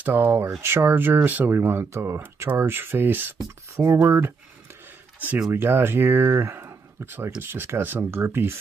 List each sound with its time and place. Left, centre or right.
0.0 s speech: right
3.7 s speech: right
5.5 s speech: right